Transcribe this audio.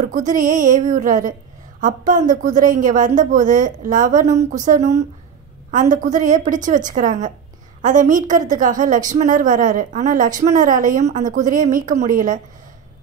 ஒரு குதிரையை ஏவி விடுறாரு. அப்போ அந்த குதிரை இங்கே வந்தபோது லவனும் குசனும் அந்த குதிரையை பிடிச்சு வச்சுக்கிறாங்க. அதை மீட்கிறதுக்காக லக்ஷ்மணர் வராரு. ஆனால் லக்ஷ்மணராலையும் அந்த குதிரையை மீட்க முடியல.